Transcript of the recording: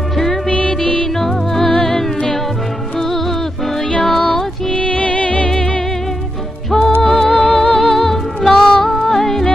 赤壁的嫩柳丝丝摇起，春来。